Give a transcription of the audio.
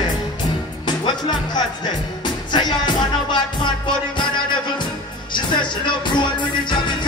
What flank cards then? Say I'm on a bad man, but he got a devil. She said she love roll with the jabby.